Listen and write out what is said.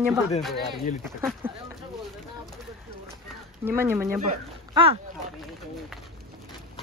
ཉན་པ། ཉི་མ་ཉི་མ་ཉན་པ།